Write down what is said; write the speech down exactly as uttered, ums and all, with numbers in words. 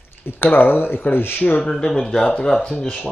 ఇక్కడ ఇక్కడ ఇష్యూ ఏమిటంటే మీరు జాగ్రత్తగా అర్థం చేసుకోండి.